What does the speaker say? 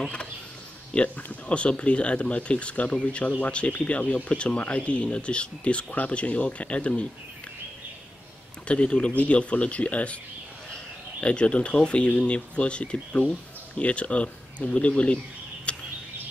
Yeah. Also, please add my Kick, Skype, WeChat, WhatsApp. I will put my ID in the description. You all can add me. Today do the video for the GS at Jordan Toffee University Blue. It's a really, really.